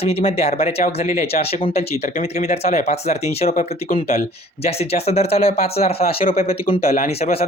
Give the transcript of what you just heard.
समितीमध्ये हरभऱ्याची आवक झालेली आहे 400 क्विंटलची. तर कमीत कमी दर चालू आहे 5300 रुपये प्रति क्विंटल, जास्तीत जास्त दर चालू आहे 5600 रुपये प्रति क्विंटल आणि सर्वसाधारण.